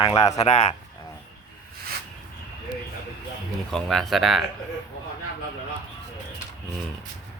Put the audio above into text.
ทางลาซาด้า มีของลาซาด้า